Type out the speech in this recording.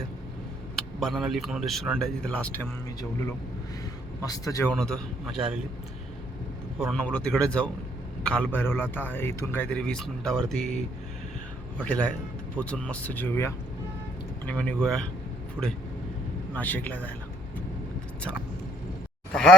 Banana leaf म्हणून restaurant आहे, तिथे लास्ट टाईम मी जेवलेलो. मस्त जेवण होतं, मजा आलेली. पोरांना बोललो तिकडेच जाऊ. काल भैरवला आता आहे, इथून काहीतरी 20 मिनटावरती हॉटेल आहे. पोचून मस्त जेवूया आणि मग निघूया पुढे नाशिकला जायला. चला. तर हा.